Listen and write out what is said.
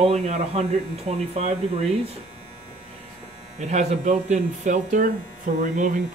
Rolling at 125 degrees. It has a built-in filter for removing